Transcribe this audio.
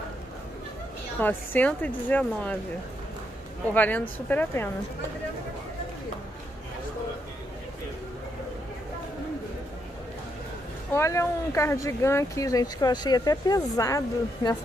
Ó, 119. Pô, valendo super a pena. Olha um cardigan aqui, gente, que eu achei até pesado nessa